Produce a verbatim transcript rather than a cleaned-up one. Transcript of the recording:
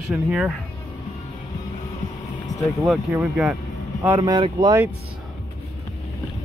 Here. Let's take a look here. We've got automatic lights.